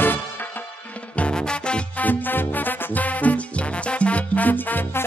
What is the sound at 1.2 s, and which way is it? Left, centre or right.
Music, centre.